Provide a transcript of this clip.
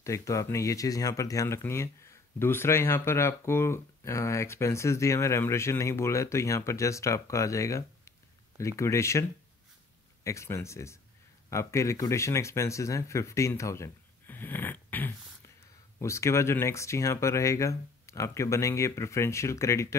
तो एक तो आपने ये चीज़ यहाँ पर ध्यान रखनी है। दूसरा यहाँ पर आपको एक्सपेंसेस दिए, हमें रेमुनरेशन नहीं बोला है, तो यहाँ पर जस्ट आपका आ जाएगा लिक्विडेशन एक्सपेंसेस। आपके लिक्विडेशन एक्सपेंसेस हैं 15,000। उसके बाद जो नेक्स्ट यहाँ पर रहेगा आपके बनेंगे प्रेफरेंशियल क्रेडिटर।